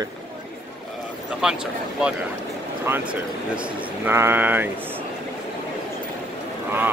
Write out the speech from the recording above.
The Hunter from Bloodborne. Hunter. This is nice.